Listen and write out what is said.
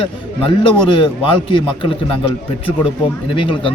நல்ல ஒரு வாழ்க்கையை மக்களுக்கு நாங்கள் பெற்றுக் கொடுப்போம். எனவே எங்களுக்கு.